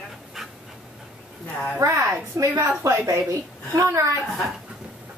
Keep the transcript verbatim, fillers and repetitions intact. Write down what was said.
No. Rags, move out of the way, baby. Come on, Rags.